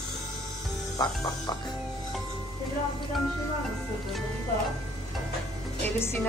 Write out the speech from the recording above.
Bak bak bak. Biraz bir şey var mı ısırdığında? Bu da. Elif Sinem.